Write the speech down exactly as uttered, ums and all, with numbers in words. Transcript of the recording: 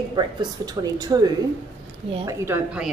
Breakfast for twenty-two, Yeah. but you don't pay.